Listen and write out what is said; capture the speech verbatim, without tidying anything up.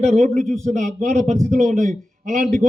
రోడ్లు చూస్తున్న అధ్వాన పరిస్థితిలో ఉన్నాయి. అలాంటి.